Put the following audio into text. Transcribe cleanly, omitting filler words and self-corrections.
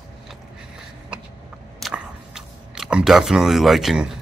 I'm definitely liking